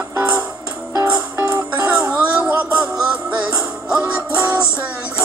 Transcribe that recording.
If you really want my love, babe, honey, please say.